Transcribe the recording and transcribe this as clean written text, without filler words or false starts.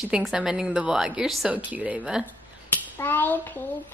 She thinks I'm ending the vlog. You're so cute, Ava. Bye, people.